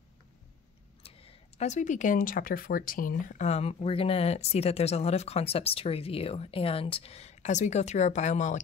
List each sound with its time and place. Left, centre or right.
1.0 s speech: left